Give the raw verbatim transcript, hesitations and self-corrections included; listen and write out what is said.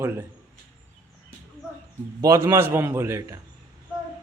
বলে, বদমাস বম বলে এটা।